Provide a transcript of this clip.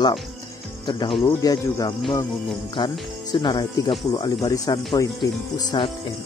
Terdahulu dia juga mengumumkan senarai 30 ahli barisan pemimpin pusat.